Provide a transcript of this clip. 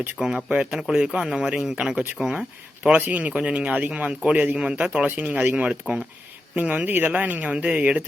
வச்சுக்கோங்க. அப்போ எத்தனை கோழி இருக்கோ அந்த மாதிரி நீங்கள் கணக்கு வச்சுக்கோங்க. துளசி இன்னும் கொஞ்சம் நீங்கள் அதிகமாக, கோழி அதிகமாக இருந்தால் துளசி நீங்கள் அதிகமாக எடுத்துக்கோங்க. நீங்கள் வந்து இதெல்லாம் நீங்கள் வந்து எடுத்து.